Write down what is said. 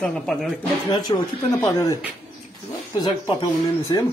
Tá na panela aqui, já tirou aqui, põe na panela aí. Vou com o papel alumínio em cima.